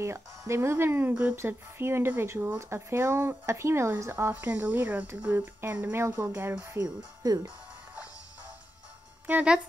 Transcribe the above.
They move in groups of few individuals. A female is often the leader of the group, and the males will gather food. Yeah, that's